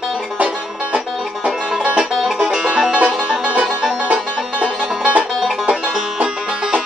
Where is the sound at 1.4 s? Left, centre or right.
Right.